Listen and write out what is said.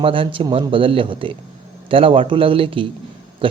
समाधानचे मन बदलले होते. त्याला वाटू लागले की.